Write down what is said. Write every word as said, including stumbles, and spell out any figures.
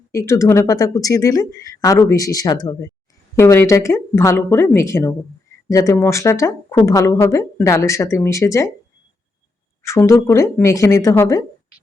একটু ধনেপাতা কুচিয়ে দিলে আরও বেশি স্বাদ হবে। এবার এটাকে ভালো করে মেখে নেব, যাতে মশলাটা খুব ভালোভাবে ডালের সাথে মিশে যায়। সুন্দর করে মেখে নিতে হবে।